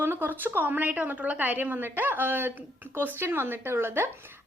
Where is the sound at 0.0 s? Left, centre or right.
Right.